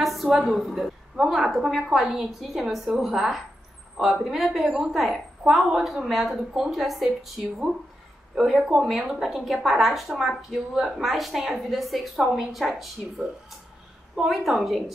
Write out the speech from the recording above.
A sua dúvida. Vamos lá, tô com a minha colinha aqui, que é meu celular. Ó, a primeira pergunta é: qual outro método contraceptivo eu recomendo para quem quer parar de tomar pílula, mas tem a vida sexualmente ativa? Bom, então, gente,